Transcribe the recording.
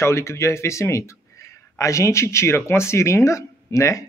O líquido de arrefecimento. A gente tira com a seringa, né?